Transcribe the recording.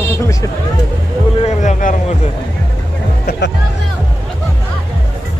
পুলিশের সামনে আরম্ভ করছে।